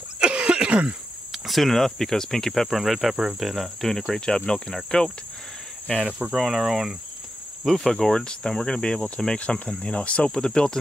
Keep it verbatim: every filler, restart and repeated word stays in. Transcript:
Soon enough, because Pinky Pepper and Red Pepper have been uh, doing a great job milking our goat. And if we're growing our own loofah gourds, then we're gonna be able to make something, you know, soap with a built-in